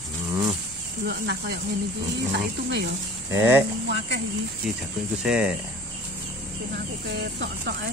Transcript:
Delok nah koyo ngene iki, tak hitunge ya. Sik. Akeh iki. Iki jago iku sik. Sing aku ketok-tok ae.